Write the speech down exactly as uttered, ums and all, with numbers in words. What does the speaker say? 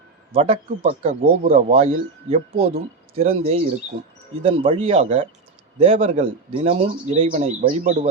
வடக்கு பக்க கோபுர வாயில் எப்போதும் திறந்தே இருக்கும். இதன் வழியாக தேவர்கள் தினமும் இறைவனை வழிபடுவ.